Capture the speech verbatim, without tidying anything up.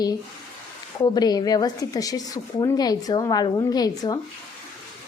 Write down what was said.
खोबरे व्यवस्थित असे सुकवून घ्यायचं, वाळवून घ्यायचं.